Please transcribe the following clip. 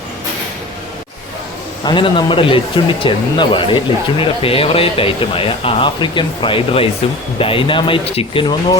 അങ്ങനെ നമ്മുടെ ലച്ചുണ്ണി ചെന്ന പാടെ ലച്ചുണ്ണിയുടെ ഫേവറേറ്റ് ഐറ്റമായ ആഫ്രിക്കൻ ഫ്രൈഡ് റൈസും ഡൈനാമൈറ്റ് ചിക്കനും അങ്ങ്.